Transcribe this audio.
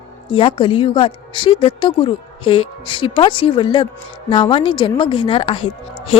या कलियुगात श्री दत्तगुरू हे श्रीपाद श्री वल्लभ नावाने जन्म घेणार आहेत. हे.